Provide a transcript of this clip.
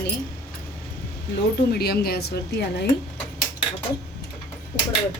आणि low to medium गॅसवरती यालाही आपण उकडवत.